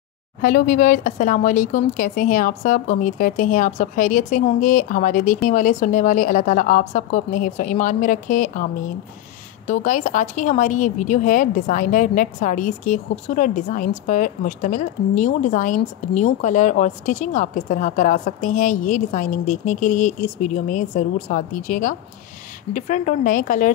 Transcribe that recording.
Hello viewers, अस्सलाम वालेकुम। कैसे हैं आप सब? उम्मीद करते हैं आप सब खैरियत से होंगे। हमारे देखने वाले सुनने वाले अल्लाह ताला आप सबको अपने हिफ्ज़ व ईमान में रखे, आमीन। तो गाइस, आज की हमारी ये वीडियो है डिज़ाइनर नेट साड़ीज़ के खूबसूरत डिज़ाइंस पर मुश्तमिल। New designs, new colour और स्टिचिंग आप किस तरह करा सकते हैं, ये डिज़ाइनिंग देखने के लिए इस वीडियो में ज़रूर साथ दीजिएगा। डिफरेंट और नए कलर।